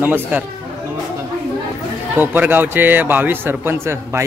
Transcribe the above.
नमस्कार. नमस्कार. कोपरगावचे 22 सरपंच भाई.